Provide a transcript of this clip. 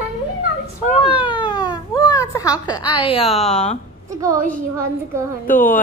哇哇，这好可爱哟！这个我喜欢，这个很。对。